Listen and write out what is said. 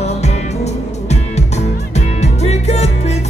We could be.